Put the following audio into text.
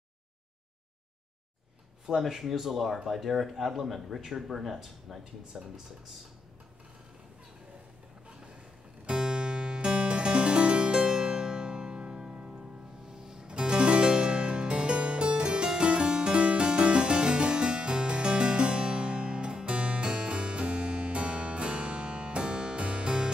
Flemish Muselaar by Derek Adleman, Richard Burnett, 1976.